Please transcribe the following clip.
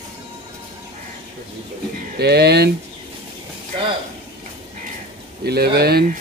10, 11.